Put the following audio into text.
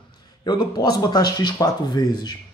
Eu não posso botar x 4 vezes.